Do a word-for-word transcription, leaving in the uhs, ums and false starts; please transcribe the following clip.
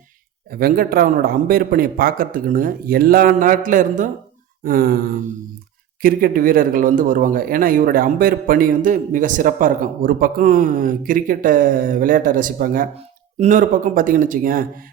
வெங்கட்ராகவனோட umpire பணியை பார்க்கறதுக்குன்னு எல்லா நாட்டில் இருந்தும் கிரிக்கெட் வீரர்கள் வந்து வருவாங்க. ஏன்னா இவருடைய அம்பையர் பணி வந்து மிக சிறப்பாக இருக்கும். ஒரு பக்கம் கிரிக்கெட்டை விளையாட்டை ரசிப்பாங்க, இன்னொரு பக்கம் பார்த்திங்கன்னு வச்சுக்கோங்க.